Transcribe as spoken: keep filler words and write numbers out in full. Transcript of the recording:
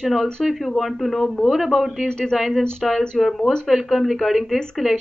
Also, if you want to know more about these designs and styles, you are most welcome regarding this collection.